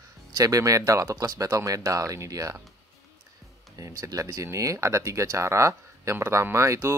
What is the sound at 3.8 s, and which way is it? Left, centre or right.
Speech, right.